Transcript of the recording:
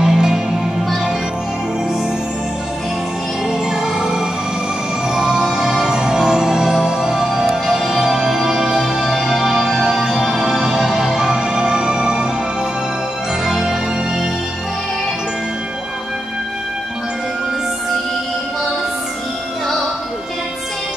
But there's no big deal. I will be where you are. I wanna see you dancing.